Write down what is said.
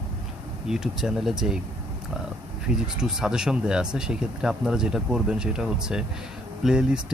YouTube চ্যানেলে যে physics 2 suggestion দেওয়া আছে, সেক্ষেত্রে আপনারা যেটা করবেন সেটা হচ্ছে প্লে লিস্টে।